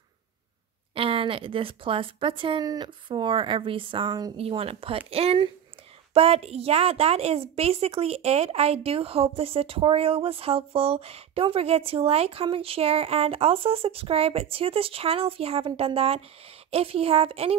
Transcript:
And this plus button for every song you want to put in. But yeah, that is basically it. I do hope this tutorial was helpful. Don't forget to like, comment, share, and also subscribe to this channel if you haven't done that. If you have any